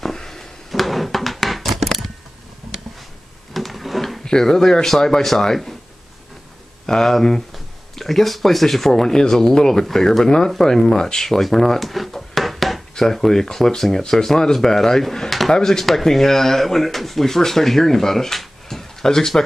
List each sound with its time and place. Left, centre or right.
0.0 s a sound: centre
3.5 s drawer open or close: centre
4.2 s speech: centre
6.9 s speech: centre
11.4 s drawer open or close: centre
12.9 s speech: centre
15.5 s speech: centre
15.8 s speech: centre